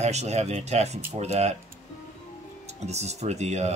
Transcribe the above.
I actually have an attachment for that. This is for the